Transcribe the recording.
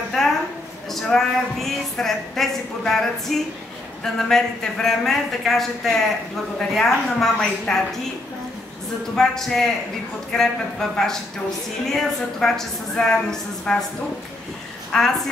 Да, желая ви сред тези подаръци да намерите време да кажете благодаря на мама и тати за това, че ви подкрепят във вашите усилия, за това, че са заедно с вас тук. Аз